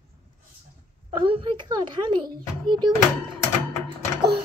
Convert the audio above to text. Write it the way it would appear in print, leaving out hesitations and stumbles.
Oh my god, Hammy, what are you doing? Oh.